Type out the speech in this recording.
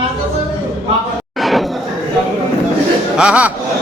हाँ।